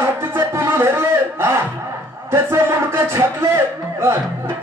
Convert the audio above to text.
हत्तीचं पिलू धरलं, त्याचं मुंडकं छाटलं.